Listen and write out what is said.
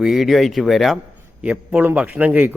Video ആയിട്ട് വരാം. എപ്പോഴും ഭക്ഷണം കഴിക്കും.